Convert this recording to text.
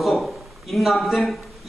임남댐.